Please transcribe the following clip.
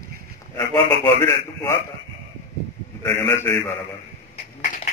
Ya kwamba kwa vile tuko hapa, mtengeneze hii barabara.